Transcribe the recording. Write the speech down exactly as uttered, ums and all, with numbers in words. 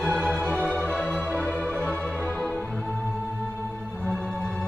(no speech)